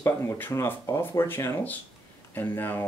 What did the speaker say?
Button will turn off all four channels, and now